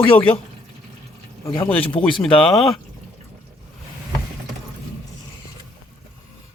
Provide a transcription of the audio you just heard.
여기요. 여기 한 군데 지금 보고 있습니다.